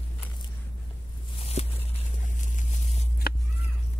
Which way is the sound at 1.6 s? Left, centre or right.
Left.